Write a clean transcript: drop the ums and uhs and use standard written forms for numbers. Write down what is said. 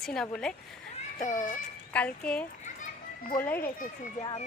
না বলে। তো কালকে বলেই রেখেছি যে আমি।